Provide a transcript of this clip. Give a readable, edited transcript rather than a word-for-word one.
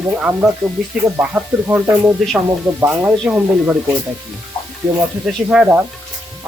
এবং আমরা 24 থেকে 72 ঘন্টার মধ্যে সমগ্র বাংলাদেশে হোম ডেলিভারি করে থাকি। প্রিয় মৎস্যচাষী ভাইরা,